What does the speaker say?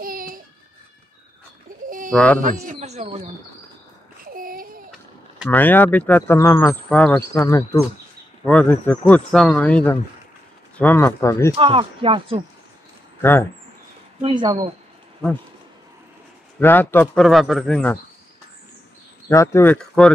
Stvarno? Si mrzavo. Ma ja bi tata mama spava, šta me tu vozite, kud stalno idem s vama pa vi ste. Ah, ja su. Kaj? Klizavo. Zato prva brzina. Ja ti uvijek koristim.